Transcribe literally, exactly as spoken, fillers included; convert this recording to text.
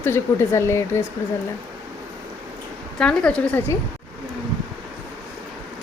तुझे कुठे चालले ड्रेस, कुठे चालला? चांगली कचोरी साची.